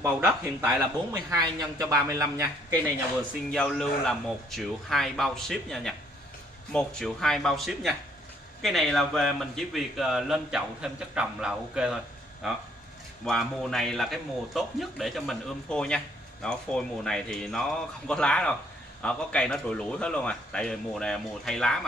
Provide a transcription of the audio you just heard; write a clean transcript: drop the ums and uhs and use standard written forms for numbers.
Bầu đất hiện tại là 42 nhân cho 35 nha. Cây này nhà vườn xin giao lưu là 1,2 triệu bao ship nha nha. 1,2 triệu bao ship nha. Cây này là về mình chỉ việc lên chậu thêm chất trồng là ok thôi. Đó. Và mùa này là cái mùa tốt nhất để cho mình ươm phôi nha. Đó, phôi mùa này thì nó không có lá đâu. Đó, có cây nó trụi lủi hết luôn à. Tại vì mùa này là mùa thay lá mà.